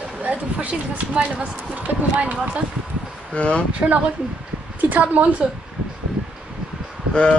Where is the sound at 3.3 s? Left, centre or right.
Left.